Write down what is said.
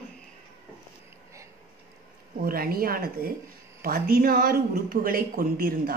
ஒரு அணியானது 16 உறுப்புகளை கொண்டிருந்தால்.